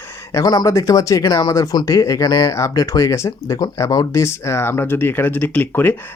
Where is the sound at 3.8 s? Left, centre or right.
Left.